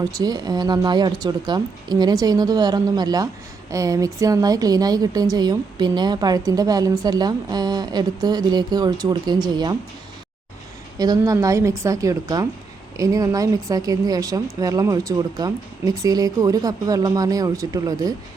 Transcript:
ഒഴിച്ച് നന്നായി അടിച്ചു കൊടുക്കാം. ഇങ്ങനെ ചെയ്യുന്നത് വേറൊന്നുമല്ല, മിക്സി നന്നായി ക്ലീനായി കിട്ടുകയും ചെയ്യും. പിന്നെ പഴത്തിന്റെ ബാലൻസ് എല്ലാം എടുത്ത് ഇതിലേക്ക് ഒഴിച്ചു കൊടുക്കുകയും ചെയ്യാം. ഇതൊന്ന് നന്നായി മിക്സാക്കി എടുക്കാം. ഇനി നന്നായി മിക്സാക്കിയതിന് ശേഷം വെള്ളം ഒഴിച്ചു കൊടുക്കാം. മിക്സിയിലേക്ക് 1 കപ്പ് വെള്ളമാണ് ഒഴിച്ചിട്ടുള്ളത്.